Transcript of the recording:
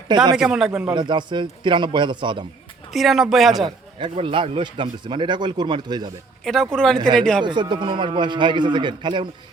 দামে কেমন রাখবেন বল? এটা যাচ্ছে 93,000 চাওয়া দাম। 93,000। একবার লোয়েস্ট দাম দিচ্ছে, মানে এটা কইল কোরবানিতে হয়ে যাবে। এটাও কুরবানিতে রেডি হবে। 14-15 মাস বয়স হয়ে গেছে দেখেন, খালি এখন।